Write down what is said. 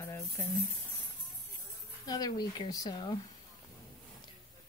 Open. Another week or so.